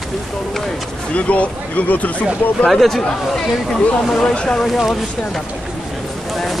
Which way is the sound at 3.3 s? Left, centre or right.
Centre.